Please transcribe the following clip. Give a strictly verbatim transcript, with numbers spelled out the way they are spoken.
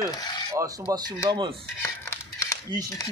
Ağaçın başındamız. İş iki.